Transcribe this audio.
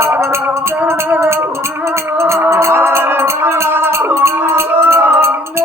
ప్రాణనాథ, ఓ నాథ. నిన్న.